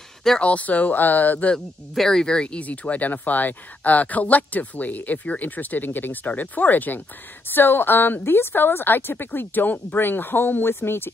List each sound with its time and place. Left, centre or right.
0.4 s speech: left
2.0 s a woman's voice: centre; by 11.1 s left